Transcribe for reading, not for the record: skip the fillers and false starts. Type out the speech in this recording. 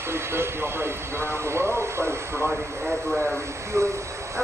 Searching operations around the world, both providing air-to-air refueling.